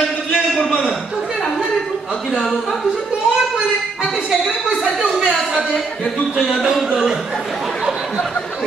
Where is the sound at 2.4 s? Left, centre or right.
Centre.